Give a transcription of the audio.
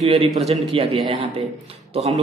Represent किया गया है यहाँ पे। तो हम लोग।